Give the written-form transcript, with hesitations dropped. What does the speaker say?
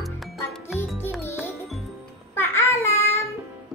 Pakikinig. Paalam!